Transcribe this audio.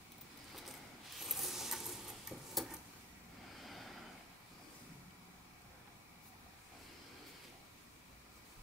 (no speech)